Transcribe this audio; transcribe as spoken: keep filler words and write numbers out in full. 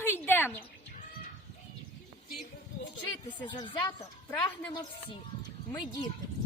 Йдемо. Вчитися завзято прагнемо всі. Ми діти.